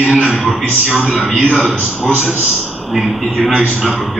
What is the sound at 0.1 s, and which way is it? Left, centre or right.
Speech, right.